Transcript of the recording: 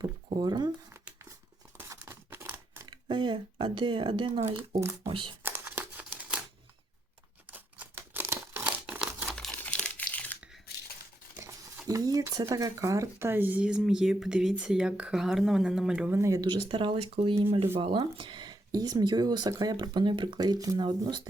Попкорн. А де О, ось. І це така карта зі змією. Подивіться, як гарно вона намальована. Я дуже старалась, коли її малювала. І змію і гусака я пропоную приклеїти на одну